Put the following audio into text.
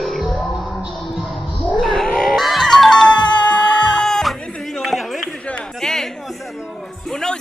Este vino varias veces ya. Ya sabés cómo hacerlo. Un.